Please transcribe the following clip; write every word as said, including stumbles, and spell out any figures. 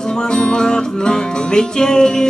Мратно в метели.